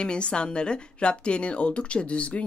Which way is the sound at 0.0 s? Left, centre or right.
Left.